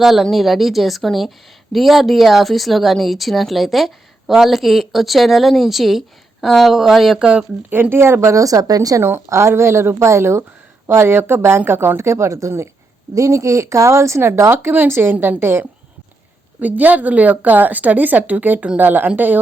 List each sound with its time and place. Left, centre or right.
0.0 s speech: centre
7.7 s speech: right
8.2 s a woman's voice: right
9.0 s speech: right
9.3 s speech: right
10.8 s speech: right
13.2 s a woman's voice: right
14.2 s speech: right
15.1 s a woman's voice: right
15.4 s speech: right
16.6 s a woman's voice: right